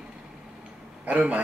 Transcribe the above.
I don't mind.